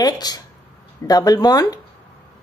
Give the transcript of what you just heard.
H double bond.